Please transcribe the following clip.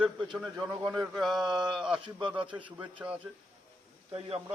পেছনে জনগণের আশীর্বাদ আছে, শুভেচ্ছা আছে, তাই আমরা।